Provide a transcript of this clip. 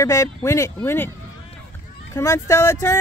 Babe. Win it, win it. Come on, Stella, turn.